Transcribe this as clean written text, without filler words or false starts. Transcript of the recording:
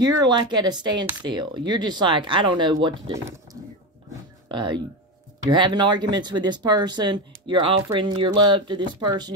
You're like at a standstill. You're just like, I don't know what to do. You're having arguments with this person. You're offering your love to this person.